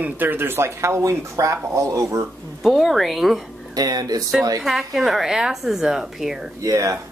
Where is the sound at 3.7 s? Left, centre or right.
Right.